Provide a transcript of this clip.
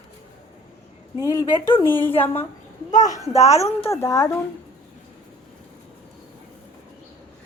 নীল বেটু নীল জামা, বাহ দারুণ তো দারুণ।